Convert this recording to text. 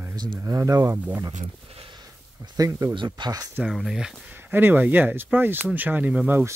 Isn't there? And I know I'm one of them. I think there was a path down here. Anyway, yeah, it's bright sunshiny Mimosa.